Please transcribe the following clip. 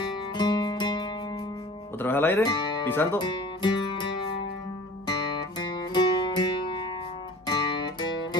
Otra vez al aire, pisando.